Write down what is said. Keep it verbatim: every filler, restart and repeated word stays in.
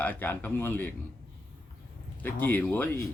อาจารย์คำนวณเลข ตะกี้โว้ย